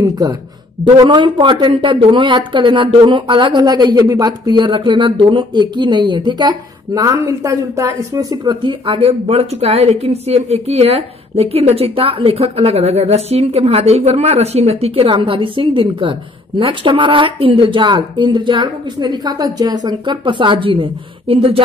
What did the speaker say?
दिनकर। दोनों इंपॉर्टेंट है, दोनों याद कर लेना, दोनों अलग अलग है, ये भी बात क्लियर रख लेना, दोनों एक ही नहीं है, ठीक है। नाम मिलता जुलता है, इसमें सिर्फ रथी आगे बढ़ चुका है लेकिन सेम एक ही है, लेकिन रचयिता लेखक अलग अलग है। रशीम के महादेवी वर्मा, रशीम रथी के रामधारी सिंह दिनकर। नेक्स्ट हमारा है इंद्रजाल। इंद्रजाल को किसने लिखा था? जयशंकर प्रसाद जी ने। इंद्रजाल।